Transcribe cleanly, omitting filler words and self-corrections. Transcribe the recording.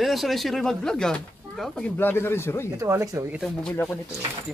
Ayan, sanay si Roy mag-vlog ah. Dapat maging vlogger na rin si Roy eh. Ito Alex, oh, ito bumili ako nito. Ito.